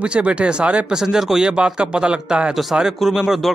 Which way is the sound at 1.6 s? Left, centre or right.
Right.